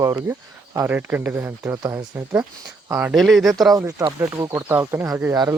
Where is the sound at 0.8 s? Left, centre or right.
Right.